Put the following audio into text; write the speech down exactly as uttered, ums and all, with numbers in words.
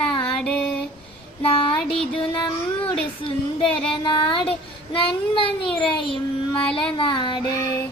നാട് നാടിതു നമ്മുടെ സുന്ദര നാട്, നന്മ നിറയും മലനാട്.